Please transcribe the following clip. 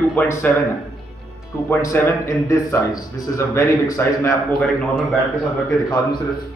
2.7 है, 2.7 in this size. This is a very big size. मैं आपको अगर एक नॉर्मल बैट के साथ रख के दिखा दूं सिर्फ।